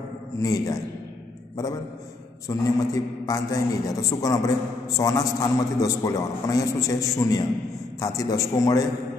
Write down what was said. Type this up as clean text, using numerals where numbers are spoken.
નહીં જાય, બરાબર? શૂન્યમાંથી 5 જાય, નહીં જાય. તો શું કરવાનું આપણે? 100ના સ્થાનમાંથી દસકો લેવાનો. પણ અહીંયા શું છે? શૂન્ય. ત્યાંથી દસકો મળે.